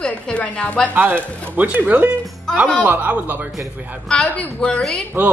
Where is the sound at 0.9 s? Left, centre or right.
Right.